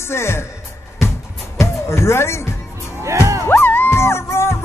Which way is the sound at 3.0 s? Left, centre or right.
Right.